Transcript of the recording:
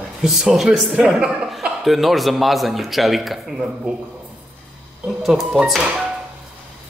S obe strane. To je nož za mazanje čelika. Na bukvalno. To podsjeća.